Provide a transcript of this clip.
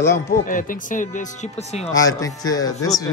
Lá um pouco? É, tem que ser desse tipo assim, ó. Ah, tem que ser desse